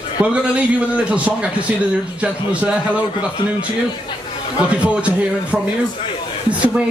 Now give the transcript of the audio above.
Well, we're going to leave you with a little song. I can see the gentleman's there. Hello, good afternoon to you. Looking forward to hearing from you. Mr. Wade.